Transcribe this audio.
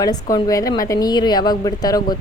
ಬಳಸ್ಕೊಂಡ್ವಿ ಅಂದರೆ ಮತ್ತೆ ನೀರು ಯಾವಾಗ ಬಿಡ್ತಾರೋ.